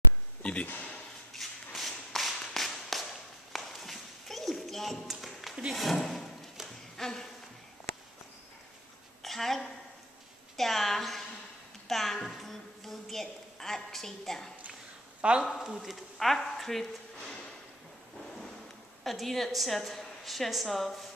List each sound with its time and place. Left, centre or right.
0.4 s speech: left
1.3 s whip: centre
5.7 s speech: centre
7.0 s a sound: centre
9.2 s a sound: centre
15.2 s speech: right
15.6 s speech: centre
19.0 s a woman's voice: centre